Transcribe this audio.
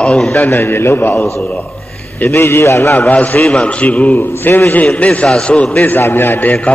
အောင်တတ်နိုင်ရင်လုပ်ပါအောင်ဆိုတော့ ယတိကြီးက ငါဘာဆေးမှမရှိဘူး၊ ဆေးမရှိ သစ္စာဆိုးသစ္စာများတဲကော။